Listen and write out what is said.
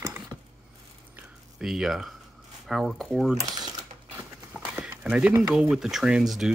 The power cords. And I didn't go with the